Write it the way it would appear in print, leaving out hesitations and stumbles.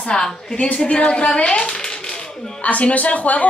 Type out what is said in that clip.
¿Que tienes que tirar otra vez? Así no es el juego.